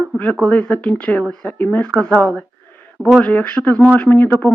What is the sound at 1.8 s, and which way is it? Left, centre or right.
Speech, centre.